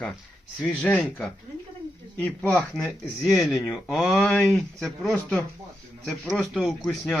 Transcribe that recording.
Свіженька. І пахне зеленю. Ой, це просто вкусня.